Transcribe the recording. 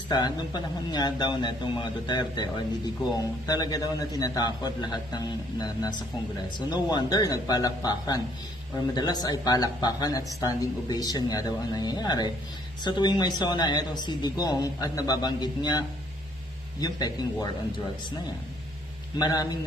Nung panahon nga daw na itong mga Duterte o ni Digong, talaga daw na tinatakot lahat ng nasa Kongreso. No wonder nagpalakpakan or madalas ay palakpakan at standing ovation nga daw ang nangyayari sa tuwing may SONA etong si Digong at nababanggit niya yung peking war on drugs na yan. Maraming